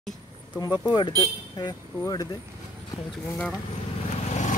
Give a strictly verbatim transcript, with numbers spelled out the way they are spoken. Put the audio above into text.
തുമ്പപ്പൂ എടുത്ത്, പൂവെടുത്ത് ചൂണ്ടാടാം.